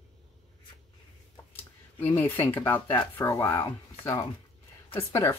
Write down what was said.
We may think about that for a while. So let's put our